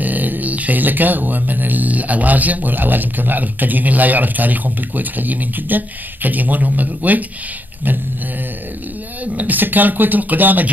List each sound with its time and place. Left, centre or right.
0.0 s speech: right
9.2 s speech: right